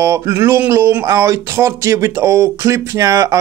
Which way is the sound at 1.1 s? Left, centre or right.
Right.